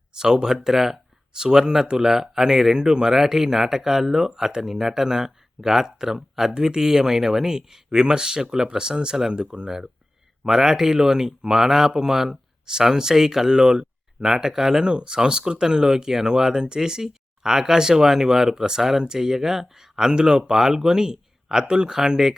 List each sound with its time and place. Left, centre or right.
0.1 s a sound: right
0.4 s speech: centre
1.6 s speech: right
14.8 s speech: right